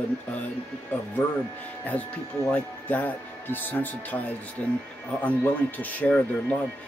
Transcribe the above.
a verb, as people like that, desensitized and unwilling to share their love.